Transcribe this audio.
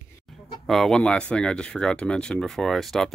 One last thing I just forgot to mention before I stopped.